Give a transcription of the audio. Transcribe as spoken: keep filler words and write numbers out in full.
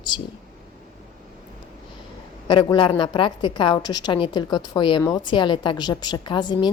Regularna praktyka oczyszcza nie tylko Twoje emocje, ale także przekazy.